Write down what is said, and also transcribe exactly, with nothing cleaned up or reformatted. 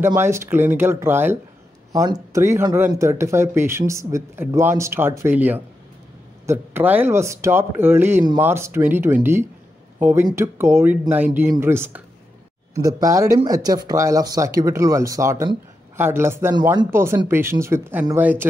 Randomized clinical trial on three hundred thirty-five patients with advanced heart failure. The trial was stopped early in March twenty twenty owing to COVID nineteen risk. The Paradigm H F trial of sacubitril valsartan had less than one percent patients with N Y H A.